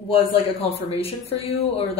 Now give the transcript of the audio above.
Was like a confirmation for you, or